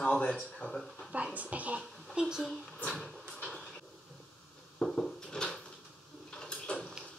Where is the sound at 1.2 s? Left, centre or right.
Right.